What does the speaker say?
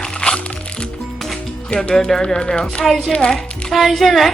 เดี๋ยวเดี๋ยวเดี๋ยวเดี๋ยวเดี๋ยวใช่ใช่ไหมใช่ใช่ไหม